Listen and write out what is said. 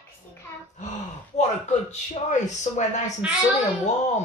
Mexico. What a good choice! Somewhere nice and sunny and warm.